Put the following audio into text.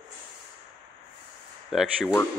They actually work